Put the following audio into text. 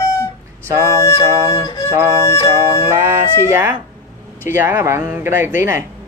Son son son son la si giáng. Si giáng các bạn cái đây một tí này.